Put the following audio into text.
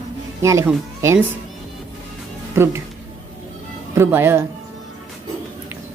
यहाँ लेखौँ, हेन्स प्रुभड, प्रुभ भयो।